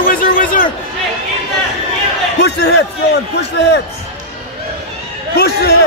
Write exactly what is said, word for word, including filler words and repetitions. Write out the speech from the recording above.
Whizzer, whizzer. Push the hips, Dylan. Push the hips. Push the hips.